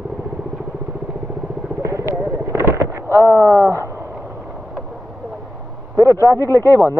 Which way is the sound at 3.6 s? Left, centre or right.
Right.